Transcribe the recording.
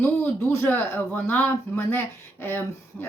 Ну, дуже вона мене.